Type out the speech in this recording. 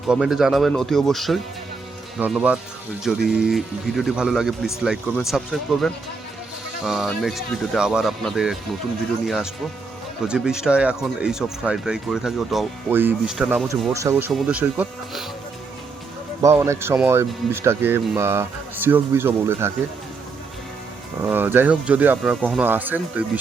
কমেন্টে জানাবেন অতি অবশ্যই। ধন্যবাদ। যদি ভিডিওটি ভালো লাগে প্লিজ লাইক করবেন, সাবস্ক্রাইব করবেন। নেক্সট ভিডিওতে আবার আপনাদের এক নতুন ভিডিও নিয়ে আসবো। তো যে বিচটায় এখন এইসব ফ্রাই ট্রাই করে থাকে, তো ওই বিচটার নাম হচ্ছে ভোরসাগর সমুদ্র সৈকত, বা অনেক সময় বিচটাকে সিহক বিচও বলে থাকে। যাই হোক, যদি আপনারা কখনো আসেন তো এই।